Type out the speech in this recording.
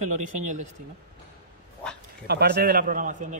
El origen y el destino. Aparte de la programación de